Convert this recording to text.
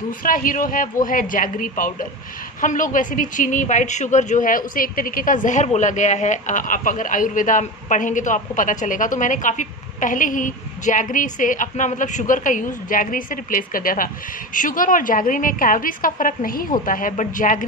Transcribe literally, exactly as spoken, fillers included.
दूसरा हीरो है वो है जैगरी पाउडर। हम लोग वैसे भी चीनी, वाइट शुगर जो है उसे एक तरीके का जहर बोला गया है। आप अगर आयुर्वेदा पढ़ेंगे तो आपको पता चलेगा। तो मैंने काफ़ी पहले ही जैगरी से अपना मतलब शुगर का यूज़ जैगरी से रिप्लेस कर दिया था। शुगर और जैगरी में कैलोरीज का फ़र्क नहीं होता है, बट जैगरी।